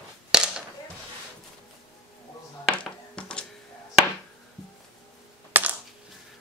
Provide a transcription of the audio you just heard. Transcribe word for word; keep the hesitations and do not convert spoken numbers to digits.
The world's not gonna end because you passed.